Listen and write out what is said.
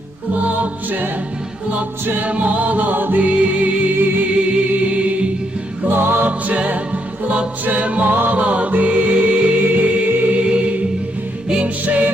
Хлопче, хлопче молодий, хлопче, хлопче молодий, інший.